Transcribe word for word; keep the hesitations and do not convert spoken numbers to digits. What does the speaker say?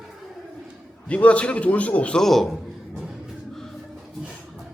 니보다 체력이 좋을 수가 없어.